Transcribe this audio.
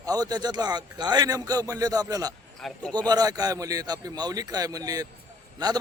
अहो, त्याच्यातला काय नेमकं म्हणलेत आपल्याला तुकोबाराय काय म्हणलेत, आपली माऊली काय म्हणलेत, नाथ.